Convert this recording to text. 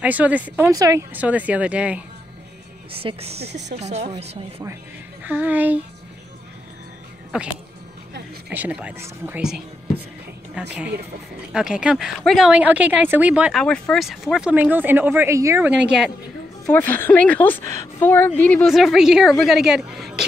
I saw this. Oh, I'm sorry. I saw this the other day. 6. This is so soft. 4 is 24. Hi. Okay. I shouldn't buy this stuff. I'm crazy. It's okay. Okay. It's beautiful for me. Okay, come. We're going. Okay, guys. So we bought our first 4 flamingos in over a year. We're going to get 4 flamingos, 4 Beanie Boos in over a year. We're going to get